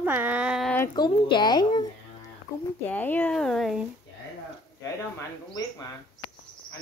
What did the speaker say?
Mà cúng trễ, cúng trễ rồi. Trễ đó mà anh cũng biết mà.